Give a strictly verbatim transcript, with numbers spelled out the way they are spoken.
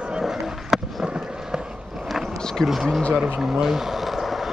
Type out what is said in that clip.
Esquerdinhos, árvores no meio.